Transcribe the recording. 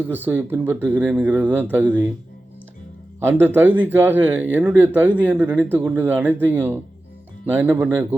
கிறிஸ்துவை பின்பற்றுகிறேன்ங்கிறது தான் தகுதி. அந்த தகுதிக்காக என்னுடைய தகுதி என்று நினைத்து கொண்டது அனைத்தையும் நான் என்ன பண்ணுறேன்?